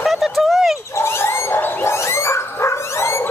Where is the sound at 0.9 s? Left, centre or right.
Left.